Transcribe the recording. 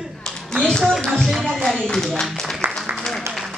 Y eso nos llena de alegría.